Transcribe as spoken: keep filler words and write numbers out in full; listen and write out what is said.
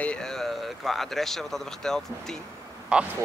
Uh, qua adressen, wat hadden we geteld? tien? Acht.